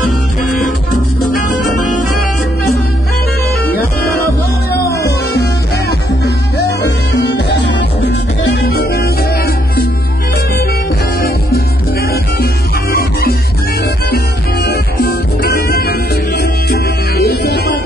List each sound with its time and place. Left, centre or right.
0.4 s music: centre
5.0 s music: left
11.1 s music: left
12.9 s music: left
17.3 s music: left